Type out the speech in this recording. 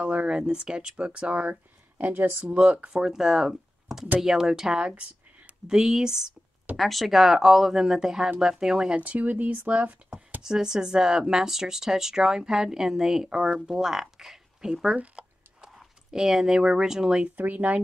And the sketchbooks are, and just look for the yellow tags. These actually got all of them that they had left. They only had two of these left. So this is a Master's Touch drawing pad, and they are black paper. And they were originally $3.99.